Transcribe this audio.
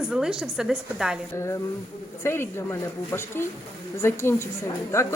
Залишився десь подалі. Цей рік для мене був важкий, закінчився він також.